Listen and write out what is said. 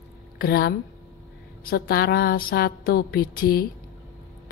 gram, setara 1 biji.